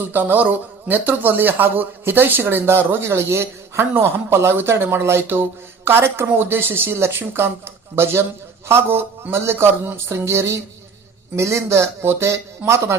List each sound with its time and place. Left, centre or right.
0.0 s speech: right